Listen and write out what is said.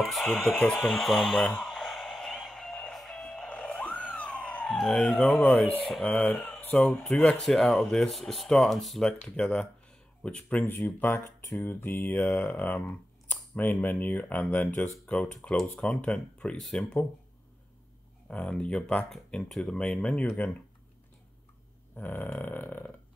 With the custom firmware. There you go, guys. So to exit out of this is start and select together, which brings you back to the main menu, and then just go to close content. Pretty simple. And you're back into the main menu again.